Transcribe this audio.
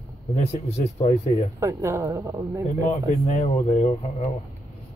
Unless it was this place here. I don't know. I remember. It might have been there or there. I can't remember.